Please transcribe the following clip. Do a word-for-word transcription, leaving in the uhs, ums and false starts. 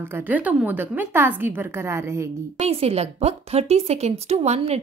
कर रहे हो तो मोदक में ताजगी बरकरार रहेगी। मैं इसे लगभग thirty seconds to one minute.